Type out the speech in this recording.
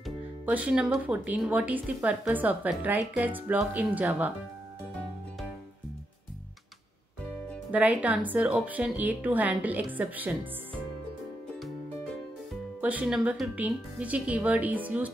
Question number 14. What is the purpose of a try-catch block in Java? The right answer option A, to handle exceptions. Question number 15. Which keyword is used